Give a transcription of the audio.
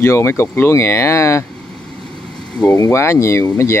Vô mấy cục lúa nghẻ ruộng quá nhiều nó già.